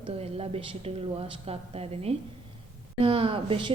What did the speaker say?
ಎಲ್ಲ ಬೆಡ್ಶೀಟ್ಗಳು ವಾಶ್ಗೆ ಹಾಕ್ತಾಯಿದ್ದೀನಿ. ಬೆಡ್ಶೀಟ್.